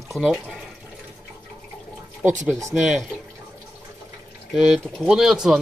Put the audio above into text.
このおつべですね。ここのやつは。